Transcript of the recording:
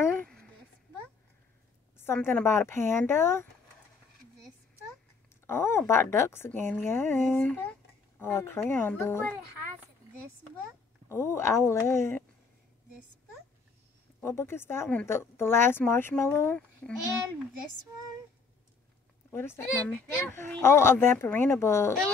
This book. Something about a panda. This book. Oh, about ducks again, yeah. This book. Oh, a crayon book. Look what it has. This book. Oh, owlette. This book. What book is that one? The Last Marshmallow? Mm-hmm. And this one. What is that, Mommy? Vampirina. Oh, a Vampirina book.